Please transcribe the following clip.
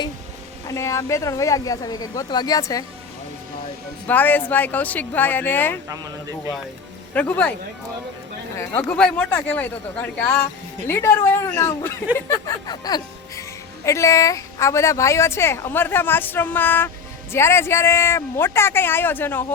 અને આ બે ત્રણ વયા ગયા છે, હવે કંઈક ગોતવા ગયા છે. ભાવેશભાઈ, કૌશિકભાઈ અને રઘુભાઈ. રઘુભાઈ મોટા કહેવાય તો, કારણ કે આ લીડર હોય એનું નામ. એટલે આ બધા ભાઈઓ છે. અમરધામ આશ્રમમાં જ્યારે જ્યારે મોટા કંઈ આયોજનો.